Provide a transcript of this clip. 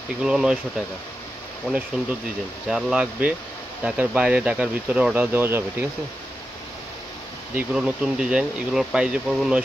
এগুলো 900 টাকা। অনেক সুন্দর ডিজাইন, যার লাগবে ঢাকার বাইরে ঢাকার ভিতরে অর্ডার দেওয়া যাবে, ঠিক আছে। এগুলো নতুন ডিজাইন, এগুলোর প্রাইসে পড়বে।